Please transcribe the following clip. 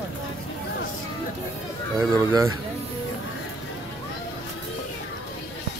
Hey, little guy.